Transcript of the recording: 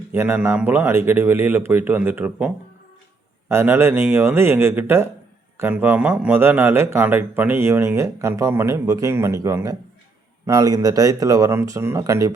ஏன்னா நம்மளும் அடிக்கடி வெளியில் போயிட்டு வந்துட்டுருப்போம். அதனால் நீங்கள் வந்து எங்ககிட்ட கன்ஃபார்மாக மொதல் நாளே காண்டாக்ட் பண்ணி ஈவினிங்கு கன்ஃபார்ம் பண்ணி புக்கிங் பண்ணிக்குவாங்க. நாளைக்கு இந்த டயத்தில் வரோம்னு சொன்னால் கண்டிப்பாக.